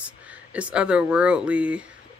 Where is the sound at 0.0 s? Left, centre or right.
Centre.